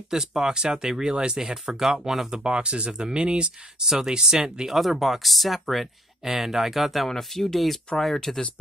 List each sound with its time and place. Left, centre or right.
0.1 s speech: centre
1.7 s speech: centre
2.4 s speech: right
3.8 s speech: centre
4.7 s speech: centre